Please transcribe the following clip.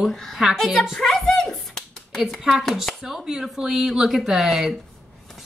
Package. It's a present! It's packaged so beautifully. Look at the